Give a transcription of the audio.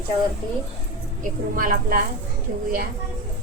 त्याच्यावरती एक रुमाल आपला ठेवूया.